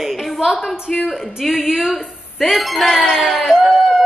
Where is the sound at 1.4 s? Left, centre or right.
Centre.